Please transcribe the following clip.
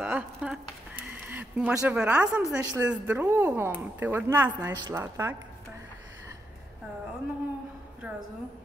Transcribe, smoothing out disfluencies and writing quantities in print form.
Може, ви разом знайшли з другом? Ти одна знайшла, так? Так. Одного разу.